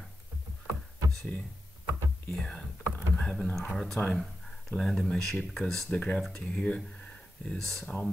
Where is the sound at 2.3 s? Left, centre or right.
Centre.